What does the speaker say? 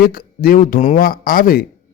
એક દેવ ધૂણવા આવે.